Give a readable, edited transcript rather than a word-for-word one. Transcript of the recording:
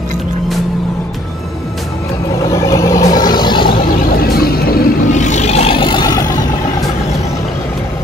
(no speech)